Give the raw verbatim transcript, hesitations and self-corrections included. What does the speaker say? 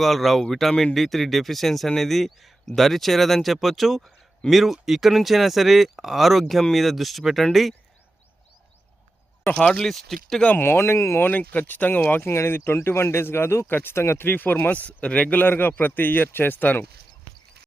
రావు. Vitamin D three deficiency అనేది దరి చేరదని చెప్పొచ్చు. మీరు ఇక్కడ నుంచైనా సరే ఆరోగ్యం మీద దృష్టి పెట్టండి. హార్డ్లీ స్ట్రిక్ట్గా మార్నింగ్ మార్నింగ్ ఖచ్చితంగా వాకింగ్ అనేది twenty one days కాదు, ఖచ్చితంగా three four months రెగ్యులర్గా ప్రతి ఇయర్ చేస్తాను.